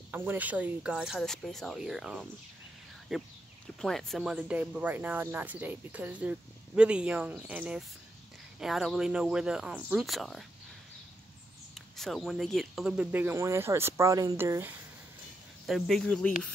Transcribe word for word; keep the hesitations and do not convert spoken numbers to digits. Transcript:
I'm gonna show you guys how to space out your um your, your plants some other day, but right now, not today, because they're really young, and if and I don't really know where the um, roots are. So when they get a little bit bigger, when they start sprouting their their bigger leaf,